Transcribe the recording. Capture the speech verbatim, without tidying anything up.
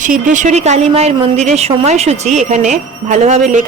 সিদ্ধেশ্বরী কালী মায়ের মন্দিরের সময়সূচি এখানে ভালোভাবে লেখা।